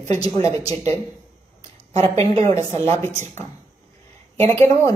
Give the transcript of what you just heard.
ஃப்ரிட்ஜுக்குள்ள வச்சுட்டு பல பெண்களோட சல்லாபிச்சிருக்கான். எனக்கு என்னவோ.